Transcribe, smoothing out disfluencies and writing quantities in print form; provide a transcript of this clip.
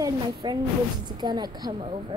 My friend was gonna come over.